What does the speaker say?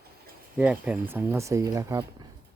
แยกแผ่นสังกะสีแล้วครับ